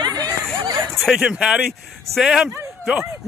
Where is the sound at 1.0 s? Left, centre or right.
Centre.